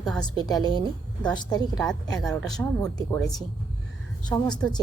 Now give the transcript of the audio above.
হসপিটালে এনে 10 তারিখ রাত 11টার সময় ভর্তি করেছি। সমস্ত।